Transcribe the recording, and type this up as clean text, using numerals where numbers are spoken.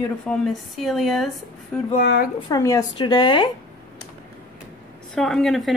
Beautiful Miss Celia's food vlog from yesterday. So I'm going to finish.